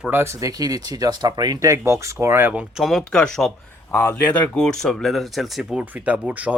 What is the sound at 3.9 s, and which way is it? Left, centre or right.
Speech, left.